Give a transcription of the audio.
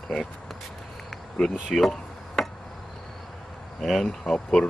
Okay, good and sealed. And I'll put it